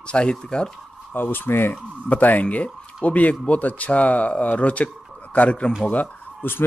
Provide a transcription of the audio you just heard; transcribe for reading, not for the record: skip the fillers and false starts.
साहित्यकार उसमें बताएंगे। वो भी एक बहुत अच्छा रोचक कार्यक्रम होगा। उसमें।